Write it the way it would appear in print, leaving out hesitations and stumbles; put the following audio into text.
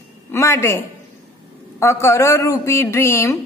માટે અ કરોડ રૂપી ડ્રીમ.